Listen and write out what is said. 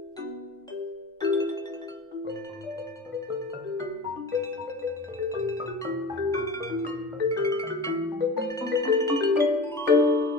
(no speech)